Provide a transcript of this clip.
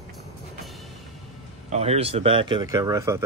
Oh, here's the back of the cover. I thought